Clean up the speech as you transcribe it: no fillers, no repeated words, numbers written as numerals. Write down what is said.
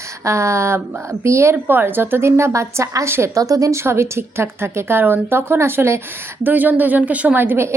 বিয়ের পর যতদিন না বাচ্চা আসে ততদিন সবই ঠিকঠাক থাকে, কারণ তখন আসলে দুইজন দুইজনকে সময় দিবে।